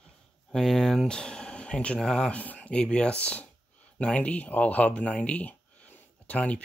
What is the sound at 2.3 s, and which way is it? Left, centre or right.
Speech, centre.